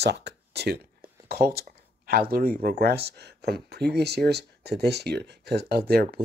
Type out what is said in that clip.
Suck too. The Colts have literally regressed from previous years to this year because of their.